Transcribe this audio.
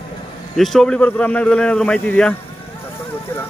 ಎಷ್ಟು ಹೋಬಳಿ ಬರುತ್ತೆ ರಾಮನಗರದಲ್ಲಿ ಏನಾದರೂ ಮಾಹಿತಿ ಇದೆಯಾ? ಗೊತ್ತಿಲ್ಲ.